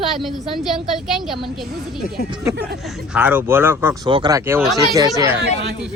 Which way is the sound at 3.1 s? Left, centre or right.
Centre.